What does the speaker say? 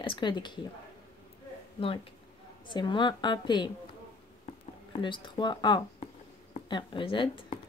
Est-ce que هذيك هي؟ Donc c'est moins AP plus 3A REZ.